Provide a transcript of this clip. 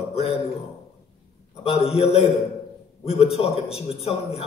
A brand new home. About a year later, we were talking, and she was telling me how